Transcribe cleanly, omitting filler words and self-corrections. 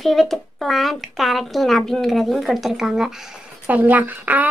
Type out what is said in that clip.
With plant keratin அப்படிங்கிறதையும் கொடுத்துருக்காங்க. சரிங்களா?